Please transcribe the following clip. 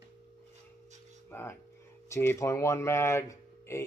9. T8.1 mag,